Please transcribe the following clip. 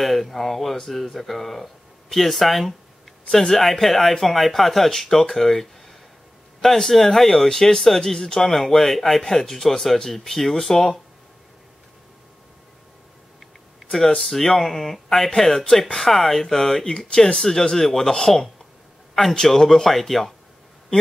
然后或者是这个 PS3，甚至 iPad、iPhone、iPod Touch 都可以。但是呢，它有一些设计是专门为 iPad 去做设计，比如说这个使用 iPad 最怕的一件事就是我的 Home 按久了会不会坏掉？